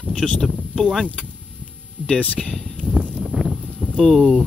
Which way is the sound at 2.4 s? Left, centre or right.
Centre.